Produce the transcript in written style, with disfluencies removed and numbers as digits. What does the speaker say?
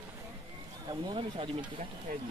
Un'ora mi sono dimenticato che è.